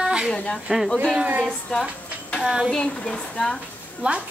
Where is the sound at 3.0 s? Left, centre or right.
Centre.